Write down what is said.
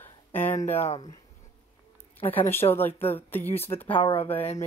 And I kind of showed like the use of it, the power of it, and